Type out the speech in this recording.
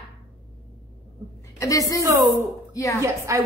This is... So, yeah. Yes, I